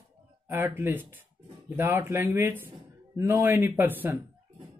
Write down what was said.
At least without language, no any person.